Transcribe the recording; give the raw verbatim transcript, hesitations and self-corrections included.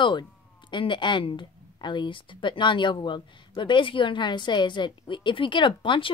In the end, at least, but not in the overworld. But basically what I'm trying to say is that if we get a bunch of